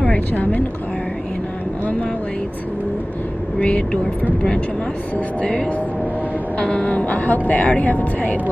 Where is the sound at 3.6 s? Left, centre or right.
Left.